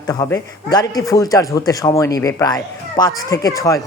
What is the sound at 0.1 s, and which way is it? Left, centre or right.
A woman's voice, centre.